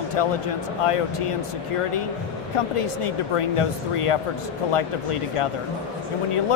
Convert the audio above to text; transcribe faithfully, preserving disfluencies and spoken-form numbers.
Intelligence, I O T, and security. Companies need to bring those three efforts collectively together. And when you look